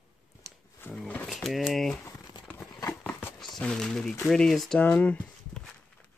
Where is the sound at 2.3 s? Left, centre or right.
Left.